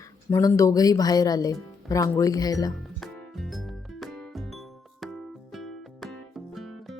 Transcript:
म्हणून दोघंही बाहेर आले रांगोळी घ्यायला.